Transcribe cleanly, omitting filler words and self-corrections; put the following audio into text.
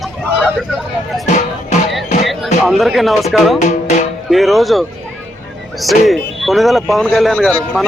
అందరికీ నమస్కారం. ఈరోజు శ్రీ కొణిదెల పవన్ కళ్యాణ్ గారు మన